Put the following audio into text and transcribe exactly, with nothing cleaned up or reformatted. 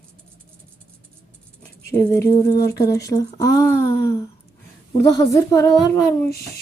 Şöyle veriyoruz arkadaşlar. Aa, burada hazır paralar varmış.